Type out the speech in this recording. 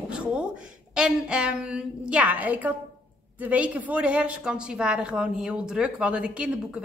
Op school. En ja, ik had de weken voor de herfstvakantie waren gewoon heel druk. We hadden de kinderboeken.